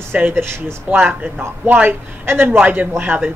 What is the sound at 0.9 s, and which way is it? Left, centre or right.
A man's voice, right.